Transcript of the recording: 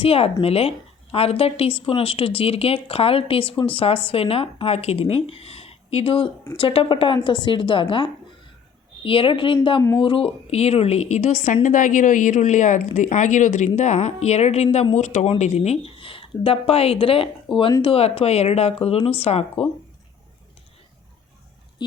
ಆದಮೇಲೆ ಅರ್ಧ ಟೀ ಸ್ಪೂನಷ್ಟು ಜೀರಿಗೆ, ಕಾಲು ಟೀ ಸ್ಪೂನ್ ಸಾಸಿವೆನ ಹಾಕಿದ್ದೀನಿ. ಇದು ಚಟಪಟ ಅಂತ ಸಿಡಿದಾಗ 2ರಿಂದ 3 ಈರುಳ್ಳಿ, ಇದು ಸಣ್ಣದಾಗಿರೋ ಈರುಳ್ಳಿ ಆಗಿರೋದ್ರಿಂದ 2ರಿಂದ 3 ತೊಗೊಂಡಿದ್ದೀನಿ. ದಪ್ಪ ಇದ್ದರೆ 1 ಅಥವಾ 2 ಹಾಕಿದ್ರೂ ಸಾಕು.